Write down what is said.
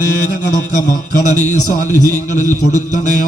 ഞങ്ങളൊക്കെ മക്കളെ നീ സ്വാലിഹീങ്ങളിൽ പെടുത്തണേ.